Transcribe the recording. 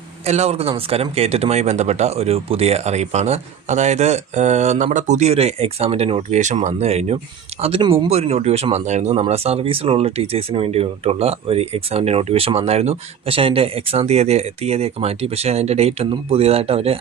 എല്ലാവർക്കും നമസ്കാരം. കെടെറ്റുമായി ബന്ധപ്പെട്ട ഒരു പുതിയ അറിയിപ്പാണ്. അതായത് നമ്മുടെ പുതിയൊരു എക്സാമിന്റെ നോട്ടിഫിക്കേഷൻ വന്നു കഴിഞ്ഞു. അതിന് മുമ്പ് ഒരു നോട്ടിഫിക്കേഷൻ വന്നായിരുന്നു. നമ്മുടെ സർവീസിലുള്ള ടീച്ചേഴ്സിന് വേണ്ടിയിട്ടുള്ള ഒരു എക്സാമിന്റെ നോട്ടിഫിക്കേഷൻ വന്നായിരുന്നു. പക്ഷേ അതിന്റെ എക്സാം തീയതിയൊക്കെ മാറ്റി. പക്ഷേ അതിന്റെ ഡേറ്റ് ഒന്നും പുതിയതായിട്ട് അവർ